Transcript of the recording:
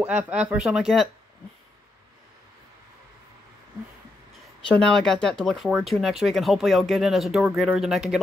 or something like that. So now I got that to look forward to next week, and hopefully I'll get in as a door greeter, then I can get